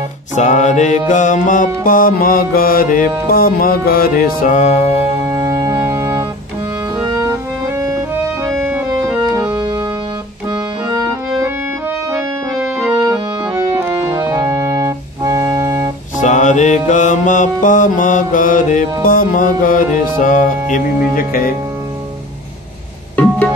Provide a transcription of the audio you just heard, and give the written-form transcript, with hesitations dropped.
सा रे ग म प म ग रे प म ग रे सा। सा रे ग म प म ग रे प म ग रे सा, ये भी म्यूजिक है एक।